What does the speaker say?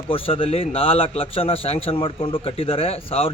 ವರ್ಷದಲ್ಲಿ 4 ಲಕ್ಷನ ಸ್ಯಾಂಕ್ಷನ್ ಮಾಡಿಕೊಂಡು ಕಟ್ಟಿದ್ದಾರೆ. 1000.